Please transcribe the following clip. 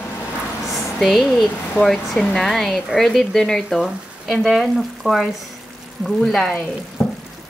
Steak for tonight. Early dinner to. And then, of course, gulay.